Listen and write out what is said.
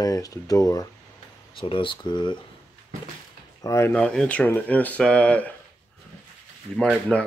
Change the door, so that's good. All right, now entering the inside, you might not